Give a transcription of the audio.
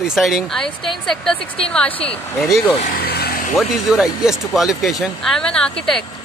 Residing? I stay in Sector 16, Vashi. Very good. What is your highest qualification? I am an architect.